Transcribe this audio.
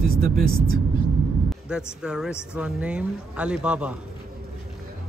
Is the best. That's the restaurant name, Alibaba.